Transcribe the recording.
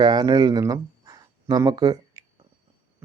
പാനലിൽ നിന്നും നമുക്ക്.